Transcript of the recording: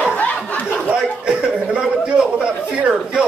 Like, and I would do it without fear or guilt.